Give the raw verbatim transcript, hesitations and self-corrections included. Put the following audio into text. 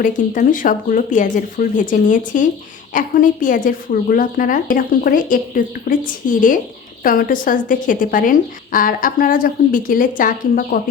করে কিন্তু আমি সবগুলো পেঁয়াজের ফুল ভেজে নিয়েছি। এখন এই পেঁয়াজের ফুলগুলো আপনারা এরকম করে একটু একটু করে ছিঁড়ে টমেটো সস দিয়ে খেতে পারেন। আর আপনারা যখন বিকেলে চা কিংবা কফি।